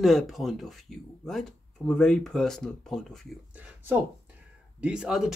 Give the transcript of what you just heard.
Point of view, right? From a very personal point of view. So these are the